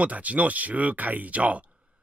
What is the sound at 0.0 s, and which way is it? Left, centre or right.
Speech, right.